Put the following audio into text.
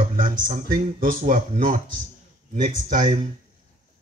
Have learned something. Those who have not, next time.